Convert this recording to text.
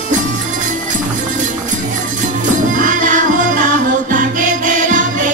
A la J, J que te la